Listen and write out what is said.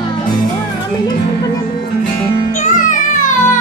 Wah, ambilin handphonenya dulu.